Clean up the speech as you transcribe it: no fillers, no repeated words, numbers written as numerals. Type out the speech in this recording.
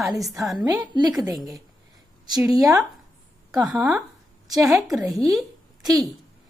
खाली स्थान में लिख देंगे। चिड़िया कहाँ चहक रही थी?